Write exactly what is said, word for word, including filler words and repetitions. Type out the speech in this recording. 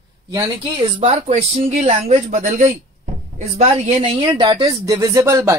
यानी कि इस बार क्वेश्चन की लैंग्वेज बदल गई। इस बार ये नहीं है that is divisible by.